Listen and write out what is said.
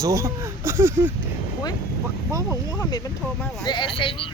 สู อุ้ยบ่ บ่ มูฮัมเหม็ดมันโทรมาหลาย They say.